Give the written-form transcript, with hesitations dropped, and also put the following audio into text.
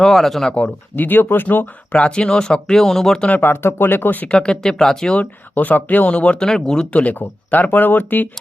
আলোচনা করো। দ্বিতীয় প্রশ্ন, প্রাচীন ও সক্রিয় অনুবর্তনের পার্থক্য লেখো। শিক্ষাক্ষেত্রে প্রাচীন ও সক্রিয় অনুবর্তনের গুরুত্ব লেখো। তার পরবর্তী